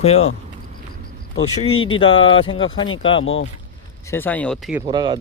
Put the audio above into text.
고요. 또 휴일이다 생각하니까 뭐 세상이 어떻게 돌아가든.